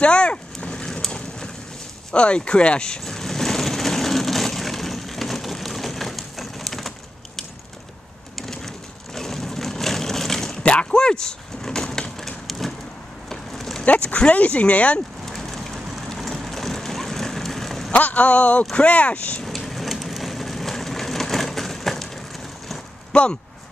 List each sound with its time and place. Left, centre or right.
0.0 s vehicle: left
2.1 s vehicle: left; by 6.9 s centre
8.4 s crushing: centre
10.6 s a sound: left; by 13.8 s centre
13.8 s a sound: left
15.2 s vehicle: centre
17.9 s a man's voice: left
19.4 s vehicle: centre
23.1 s a sound: left